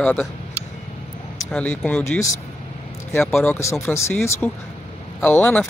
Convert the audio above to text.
Ali, como eu disse, é a paróquia São Francisco. Lá na